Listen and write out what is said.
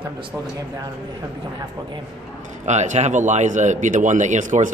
Time to slow the game down and have it become a half-court game. To have Eliza be the one that scores.